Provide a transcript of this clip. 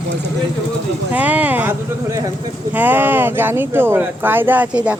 হ্যাঁ হ্যাঁ জানি তো, কায়দা আছে। দেখো।